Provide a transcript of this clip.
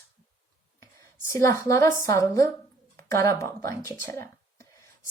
Silahlara sarılıb Qarabağdan keçərəm.